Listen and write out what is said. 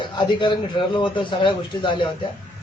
अधिकाऱ्यांनी ठरवलं होतं, सगळ्या गोष्टी झाल्या होत्या.